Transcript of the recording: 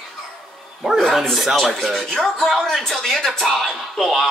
Mario don't even sound like that. You're grounded until the end of time. Well,